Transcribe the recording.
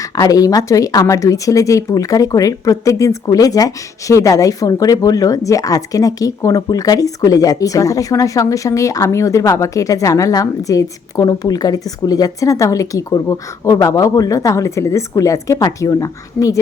আর এইমাত্রই আমার দুই ছেলে যেই পুলকারে করে প্রত্যেক দিন স্কুলে যায়, সেই দাদাই ফোন করে বলল যে আজকে নাকি কোনো পুলকারই স্কুলে যাচ্ছে। এই কথাটা শোনার সঙ্গে সঙ্গেই আমি ওদের বাবাকে এটা জানালাম যে কোনো পুলকারি তো স্কুলে যাচ্ছে না, তাহলে কি করব। ওর বাবাও বলল তাহলে ছেলেদের স্কুলে আজকে পাঠিও না। নিজে।